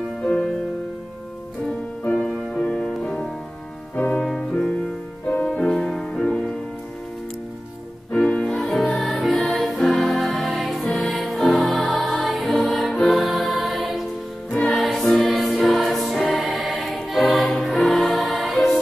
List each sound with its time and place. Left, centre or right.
0.2 s music: centre
2.0 s music: centre
3.9 s music: left
4.2 s music: centre
8.1 s music: centre
8.5 s music: centre